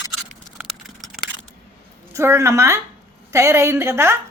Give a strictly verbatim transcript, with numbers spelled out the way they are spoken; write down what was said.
చూడండమ్మా, తయారైంది కదా.